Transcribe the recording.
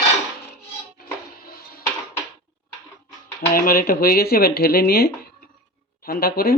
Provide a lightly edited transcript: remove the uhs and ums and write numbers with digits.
হ্যাঁ, আমার এটা হয়ে গেছে। এবার ঢেলে নিয়ে ঠান্ডা করে।